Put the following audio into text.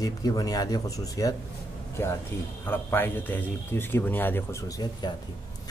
की बुनियादी खसूसियत क्या थी? हड़प्पाई जो तहज़ीब थी उसकी बुनियादी खसूसियत क्या थी?